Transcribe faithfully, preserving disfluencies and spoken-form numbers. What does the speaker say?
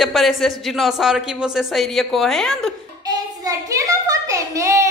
Se aparecesse dinossauro aqui, você sairia correndo? Esse daqui não vou temer.